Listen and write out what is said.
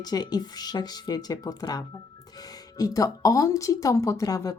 I w wszechświecie potrawę. I to On Ci tą potrawę